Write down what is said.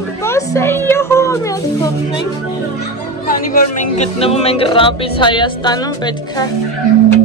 Բասեյ, յոհո, մի հատ փոխվենք։ Քանի որ մենք գտնվում ենք Ռաբիս Հայաստանում, պետք է։